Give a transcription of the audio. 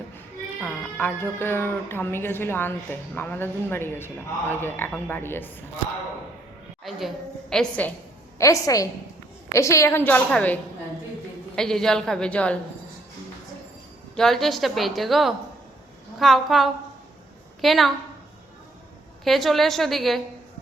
আর্যকে ঠাম্মি গেছিলো আনতে, মামা দাদুন বাড়ি গেছিলো, ওই যে এখন বাড়ি এসছে। এই যে এসে এসে এসেই এখন জল খাবে। এই যে জল খাবে, জল জল চেষ্টা পেয়েছে গো। খাও খাও, খেয়ে নাও, খেয়ে চলে এসো দিকে।